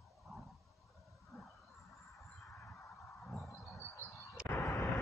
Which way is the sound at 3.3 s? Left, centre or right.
Centre.